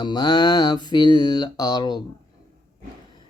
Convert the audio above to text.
মা ফিল আরদ।